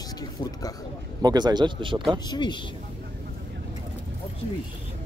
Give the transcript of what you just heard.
Wszystkich furtkach. Mogę zajrzeć do środka? Oczywiście. Oczywiście.